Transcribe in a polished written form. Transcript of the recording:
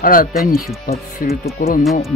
新たに出発するところの